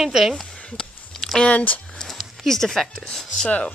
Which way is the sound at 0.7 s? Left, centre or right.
Centre.